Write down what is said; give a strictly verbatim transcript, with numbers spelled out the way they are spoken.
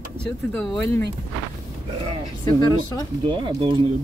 Че ты довольный? Все хорошо? Да, должны.